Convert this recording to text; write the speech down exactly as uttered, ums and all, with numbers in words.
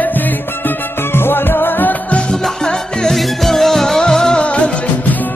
ولا تصلح.